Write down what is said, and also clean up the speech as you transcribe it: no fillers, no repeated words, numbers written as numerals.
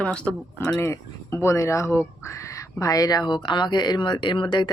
সমস্ত মানে বোনেরা হোক, ভাইয়েরা হোক, আমাকে এর মধ্যে।